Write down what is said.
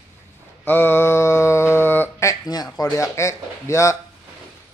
E nya, Kodiaq E dia.